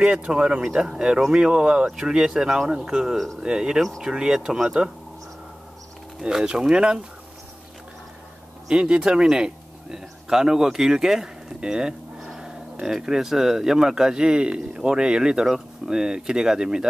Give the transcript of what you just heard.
줄리엣 토마토입니다. 로미오와 줄리엣에 나오는 그 이름 줄리엣 토마토. 종류는 indeterminate, 가늘고 길게, 그래서 연말까지 오래 열리도록 기대가 됩니다.